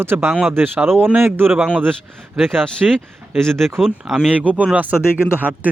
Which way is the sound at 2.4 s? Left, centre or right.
Centre.